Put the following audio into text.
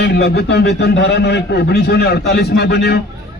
લઘુત્તમ વેતન ધારાનો એક્ટ 1948માં બન્યો.